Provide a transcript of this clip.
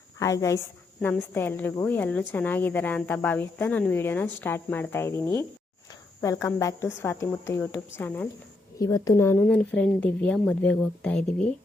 Hi guys, ನಮಸ್ತೆ ಎಲ್ರಿಗೂ. ಎಲ್ಲರೂ ಚೆನ್ನಾಗಿದ್ದಾರಾ ಅಂತ ಭಾವಿಸ್ತಾ ನಾನು ವೀಡಿಯೋನ ಸ್ಟಾರ್ಟ್ ಮಾಡ್ತಾ ಇದ್ದೀನಿ. Welcome back to Swathi Muthu YouTube channel. ಇವತ್ತು ನಾನು ನನ್ನ ಫ್ರೆಂಡ್ ದಿವ್ಯಾ ಮದುವೆಗೆ ಹೋಗ್ತಾ ಇದ್ದೀವಿ.